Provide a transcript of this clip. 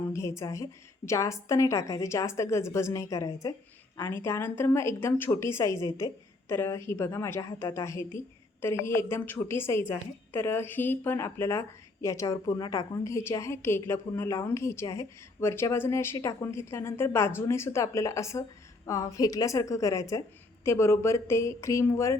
घ्यायचं आहे. जास्त नाही टाकायचं, जास्त गजबज नाही करायचं. आणि त्यानंतर मग एकदम छोटी साईज येते, तर ही बघा माझ्या हातात आहे ती, तर ही एकदम छोटी साईज आहे. तर ही पण आपल्याला याच्यावर पूर्ण टाकून घ्यायची आहे, केकला पूर्ण लावून घ्यायची आहे. वरच्या बाजूने अशी टाकून घेतल्यानंतर बाजूने सुद्धा आपल्याला असं फेकल्यासारखं करायचं आहे. ते बरोबर ते क्रीमवर.